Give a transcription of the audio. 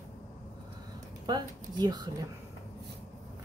Поехали.